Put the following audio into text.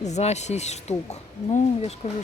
За 6 штук. Ну, я ж кажу,